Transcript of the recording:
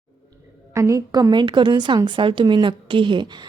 आणि कमेंट करून सांगसाल तुम्ही नक्की हे.